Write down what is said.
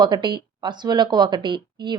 ఒకటి, పశువులకు ఒకటి. ఈ